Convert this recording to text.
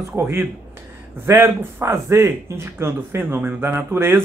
Transcorrido. Verbo fazer, indicando o fenômeno da natureza.